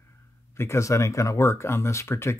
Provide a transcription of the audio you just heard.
because that ain't going to work on this particular